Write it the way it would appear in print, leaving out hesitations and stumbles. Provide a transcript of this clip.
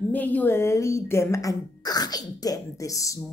May you lead them and guide them this